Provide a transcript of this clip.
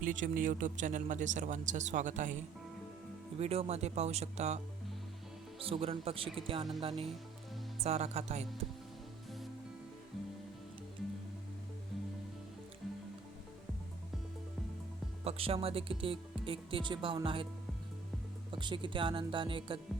आपली चिमणी यूट्यूब चॅनलमध्ये सर्वांचं स्वागत आहे. व्हिडिओमध्ये पाहू शकता सुगरण पक्षी किती आनंदाने चारा खात आहेत. पक्षामध्ये किती एकतेची भावना आहे. पक्षी किती आनंदाने.